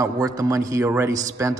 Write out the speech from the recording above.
Not worth the money he already spent.